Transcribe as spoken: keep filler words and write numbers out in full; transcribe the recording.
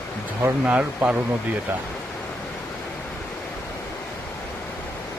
ঝর্ণার পারো নদী এটা।